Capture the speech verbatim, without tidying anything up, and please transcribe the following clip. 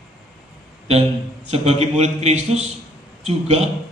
Dan sebagai murid Kristus juga.